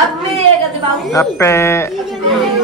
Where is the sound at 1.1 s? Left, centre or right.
Centre.